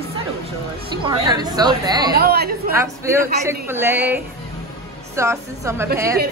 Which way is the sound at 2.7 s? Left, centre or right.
Centre.